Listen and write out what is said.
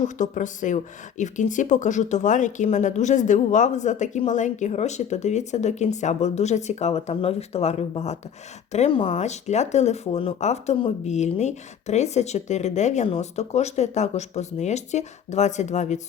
Хто просив. І в кінці покажу товар, який мене дуже здивував за такі маленькі гроші, то дивіться до кінця, бо дуже цікаво, там нових товарів багато. Тримач для телефону автомобільний 34,90 коштує, також по знижці 22%.